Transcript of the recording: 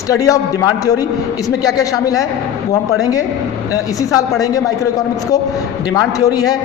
Study of demand theory, इसमें क्या क्या शामिल है वो हम पढ़ेंगे, इसी साल पढ़ेंगे माइक्रो इकोनॉमिक्स को। डिमांड थ्योरी है।